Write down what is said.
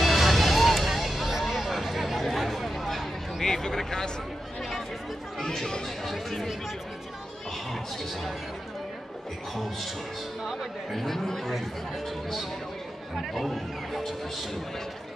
Neve, look at the castle. Each of us has a dream, a heart's desire. It calls to us. And when we're brave enough to listen and bold enough to pursue it,